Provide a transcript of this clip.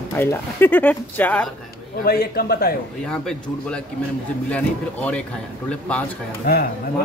आईला चार। ओ भाई, एक कम बताए हो। यहाँ पे झूठ बोला कि मैंने मुझे मिला नहीं, फिर और एक खाया, टोटल 5 खाया। हाँ।